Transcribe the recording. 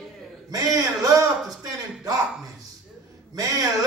Man loves to stand in darkness. Man